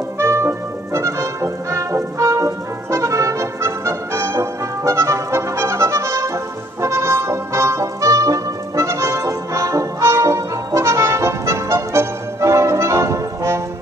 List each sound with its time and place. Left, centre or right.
0.2 s music: right
1.0 s music: right